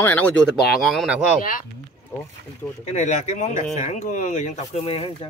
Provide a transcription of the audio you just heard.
Món này nấu canh chua thịt bò ngon lắm nè phải không? Dạ. Ủa, canh chua thịt. Cái này là cái món đặc sản của người dân tộc Khmer hay sao?